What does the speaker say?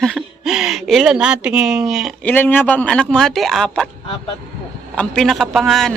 Ilan nga ba ang anak mo, ate? Apat? Apat po. Ang pinakapanganay.